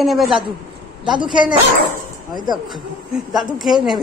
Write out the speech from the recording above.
নেবে দাদু, দাদু খেয়ে নেবে, ওই দেখো দাদু খেয়ে নেবে।